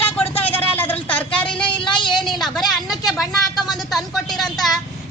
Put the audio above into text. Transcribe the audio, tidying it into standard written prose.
ಕೊಡ್ತಾ ಇದಾರೆ ಅಲ್ಲ, ಅದ್ರಲ್ಲಿ ತರಕಾರಿನೇ ಇಲ್ಲ, ಏನಿಲ್ಲ. ಬರೀ ಅನ್ನಕ್ಕೆ ಬಣ್ಣ ಹಾಕೊಂಬಂದು ತಂದು ಕೊಟ್ಟಿರಂತ.